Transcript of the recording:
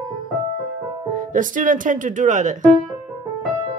The student tend to do like that.